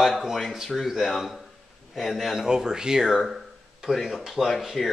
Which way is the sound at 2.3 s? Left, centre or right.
Centre.